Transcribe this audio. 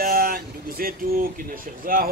Ndugu zetu kina Sheikh Zaho.